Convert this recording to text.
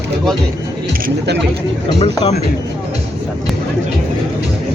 Tamil Tambi.